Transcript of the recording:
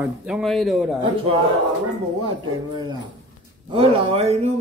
拢爱彼落啦。啊，带啦，拢无我电话啦。我老的拢。